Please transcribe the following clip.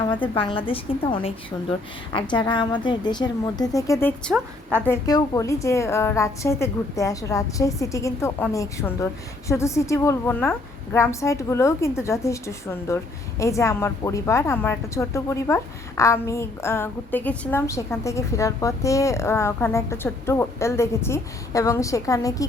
আমাদের বাংলাদেশ কিন্তু অনেক সুন্দর। আর যারা আমাদের দেশের মধ্যে থেকে দেখছো তাদেরকেও বলি যে রাজশাহীতে ঘুরতে আসো। রাজশাহী সিটি কিন্তু অনেক সুন্দর। শুধু সিটি বলবো না, গ্রাম সাইডগুলোও কিন্তু যথেষ্ট সুন্দর। এই যে আমার পরিবার, আমার একটা ছোট্ট পরিবার। আমি ঘুরতে গেছিলাম, সেখান থেকে ফেরার পথে ওখানে একটা ছোট্ট হোটেল দেখেছি এবং সেখানে কি।